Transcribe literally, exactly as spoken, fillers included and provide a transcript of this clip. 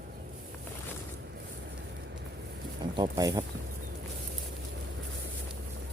หลังต่อไปครับ